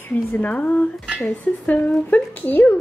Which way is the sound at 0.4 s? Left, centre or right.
Left.